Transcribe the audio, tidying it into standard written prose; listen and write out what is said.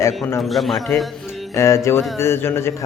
এখন আমরা মাঠে যে অতিথিদের জন্য যে